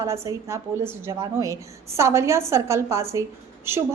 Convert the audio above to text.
સહિતના પોલીસ જવાનોએ સાવલિયા સર્કલ પાસે શુભ.